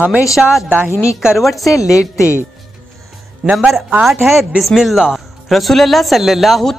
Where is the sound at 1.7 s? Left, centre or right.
Left.